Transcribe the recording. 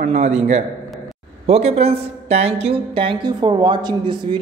பண்ணாதீங்க. Okay friends, thank you for watching this video.